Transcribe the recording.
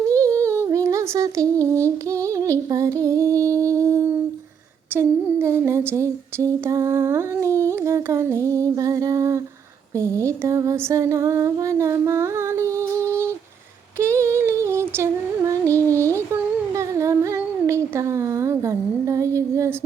విలసతి కేళిపరే. చందన చర్చిత నీలకళేబర పీతవసనావనమాలి కేళీ చల్మణి కుండలమండిత గండయుగ.